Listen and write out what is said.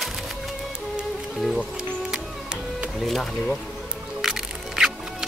Khaliwo. Khalina khaliwo.